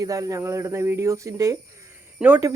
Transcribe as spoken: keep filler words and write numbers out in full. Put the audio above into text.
ചെയ്താൽ ഞങ്ങളിടുന്ന വീഡിയോസിന്റെ നോട്ടിഫിക്കേഷൻ.